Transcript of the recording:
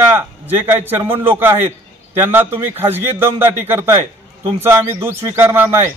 जे काही चेअरमन लोक आहेत त्यांना तुम्ही खाजगी दमदाटी करताय, तुमचं आम्ही दूध स्वीकारणार नाही.